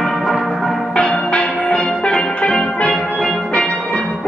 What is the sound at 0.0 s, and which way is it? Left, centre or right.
Music, centre.